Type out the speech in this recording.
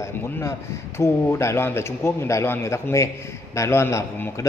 Muốn thu Đài Loan về Trung Quốc nhưng Đài Loan người ta không nghe. Đài Loan là một cái đất.